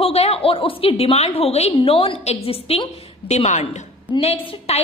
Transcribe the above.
हो गया और उसकी डिमांड हो गई non existing demand. Next type।